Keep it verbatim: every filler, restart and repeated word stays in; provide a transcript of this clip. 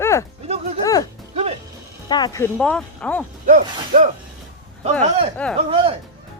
อ ไปยกขึ้นขึ้นขึ้นไป กล้าขึ้นบ่เอา เร็วเร็วสองขาเลย เออ สองขาเลย